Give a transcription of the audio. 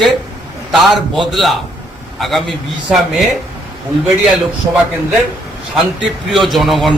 তার বদলা আগামী 20শে মে উলুবেড়িয়া লোকসভা কেন্দ্রের শান্তিপ্রিয় জনগণ।